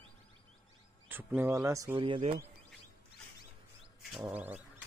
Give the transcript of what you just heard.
छुपने वाला है सूर्यदेव। और।